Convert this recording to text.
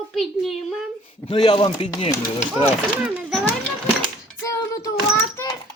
Піднімемо. Ну, я вам піднімлю, лише треба. О, це мене, давай ми будемо це ремонтувати.